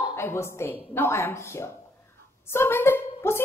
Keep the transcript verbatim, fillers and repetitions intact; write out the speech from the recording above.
I was there. Now I am here. So when the position